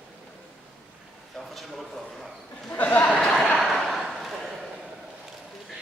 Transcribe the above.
Stiamo facendo le prove, no?